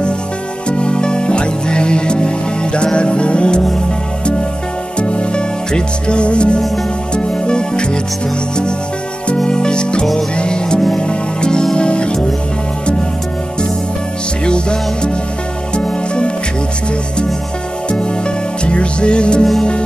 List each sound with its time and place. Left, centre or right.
0.7 s music: left
4.9 s music: left
9.5 s music: left
14.4 s music: left
18.7 s music: left